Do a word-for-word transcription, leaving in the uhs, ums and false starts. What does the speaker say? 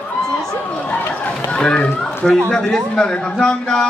네, 저희 인사드리겠습니다. 네, 감사합니다.